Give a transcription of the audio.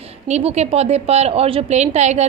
नींबू के पौधे पर, और जो प्लेन टाइगर।